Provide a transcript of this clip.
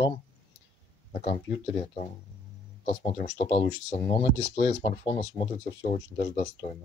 На компьютере там посмотрим, что получится. Но на дисплее смартфона смотрится все очень даже достойно.